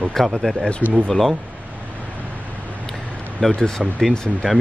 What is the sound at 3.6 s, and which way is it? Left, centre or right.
Speech, centre.